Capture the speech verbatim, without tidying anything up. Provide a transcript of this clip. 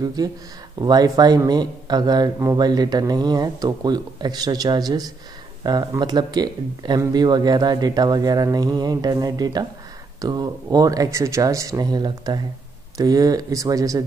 क्योंकि वाईफाई में अगर मोबाइल डेटा नहीं है तो कोई एक्स्ट्रा चार्जेस मतलब कि एम बी वगैरह डेटा वगैरह नहीं है, इंटरनेट डेटा, तो और एक्स्ट्रा चार्ज नहीं लगता है। तो ये इस वजह से।